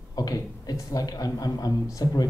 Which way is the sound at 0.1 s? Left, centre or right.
Left.